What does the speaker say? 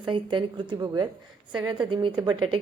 साहित्य आणि कृती बघूयात. सगळ्यात आधी मी इथे बटाटे.